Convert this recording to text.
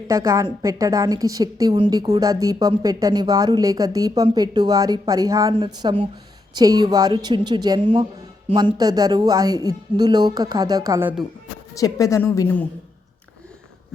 పెట్టడానికి శక్తి ఉండి కూడా దీపం పెట్టని వారు లేక దీపం పెట్టువారి పరిహాసము చేయువారు చుంచు జన్మమంతదరు. ఇందులోక కథ కలదు, చెప్పెదను వినుము.